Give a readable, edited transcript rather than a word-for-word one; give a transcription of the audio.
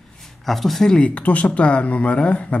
Αυτό θέλει εκτός από τα νούμερα να